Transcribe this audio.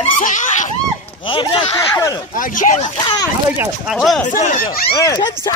Kimse!